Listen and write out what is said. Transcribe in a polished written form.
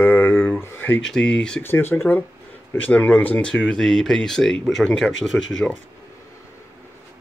HD60 or something or other, which then runs into the PC, which I can capture the footage off.